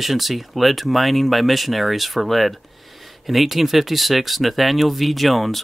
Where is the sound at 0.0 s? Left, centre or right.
Centre.